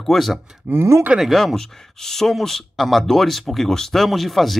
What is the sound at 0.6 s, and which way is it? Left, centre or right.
Speech, right.